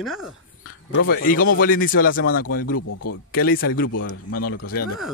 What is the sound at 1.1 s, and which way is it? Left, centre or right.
Speech, left.